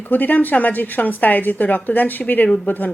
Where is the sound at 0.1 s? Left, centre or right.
Left.